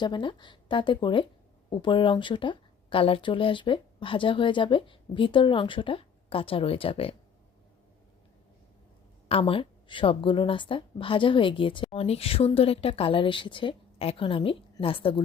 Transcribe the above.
যাবে না, তাতে করে উপরের অংশটা কালার চলে আসবে, ভাজা হয়ে যাবে, ভিতরের অংশটা কাঁচা রয়ে যাবে। আমার সবগুলো নাস্তা ভাজা হয়ে গিয়েছে, অনেক সুন্দর একটা কালার এসেছে। এখন আমি নাস্তাগুলো